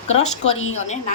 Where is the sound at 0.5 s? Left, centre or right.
Left.